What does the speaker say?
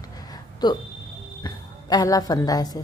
तो पहला फंदा ऐसे।